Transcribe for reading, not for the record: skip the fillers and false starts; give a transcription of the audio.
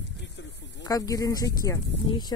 Как в Геленджике. Я сейчас